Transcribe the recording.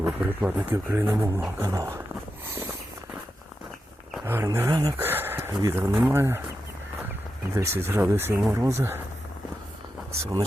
Передплатники україномовного каналу. Гарний ранок, вітру немає, 10 градусів морозу. Сонечко.